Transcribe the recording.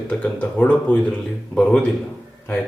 ಇರ್ತಕ್ಕಂಥ ಹೊಳಪು ಇದರಲ್ಲಿ ಬರೋದಿಲ್ಲ. ಆಯಿತಾ?